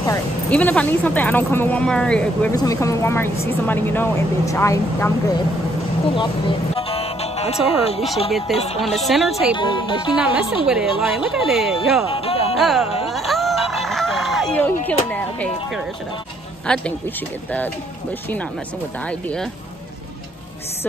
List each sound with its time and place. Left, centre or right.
0.0 s speech: centre
6.7 s music: centre
8.3 s speech: centre
9.6 s speech: centre
10.1 s speech: centre
12.1 s music: centre
12.5 s speech: centre
13.1 s music: centre
16.6 s speech: centre
19.0 s speech: centre